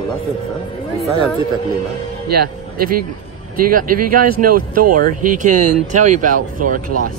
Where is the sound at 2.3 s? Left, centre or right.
Right.